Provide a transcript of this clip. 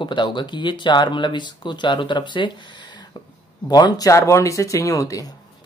पता होगा कि ये चार, मतलब इसको चारों तरफ से बॉन्ड, चार बॉन्ड इसे चाहिए होते हैं।